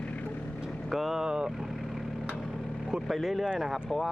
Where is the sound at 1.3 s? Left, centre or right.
Centre.